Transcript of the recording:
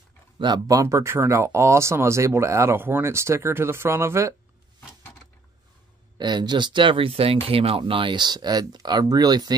That bumper turned out awesome. I was able to add a Hornet sticker to the front of it. And just everything came out nice. I really think